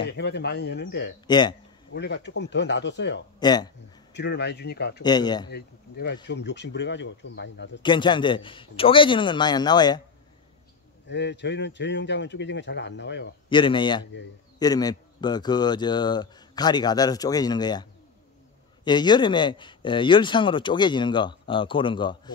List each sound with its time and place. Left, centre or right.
0.0 s speech: left
1.2 s speech: centre
2.0 s speech: left
3.3 s speech: centre
4.1 s speech: left
5.0 s speech: centre
5.5 s speech: left
7.8 s speech: centre
11.1 s speech: left
13.5 s speech: centre
18.9 s speech: centre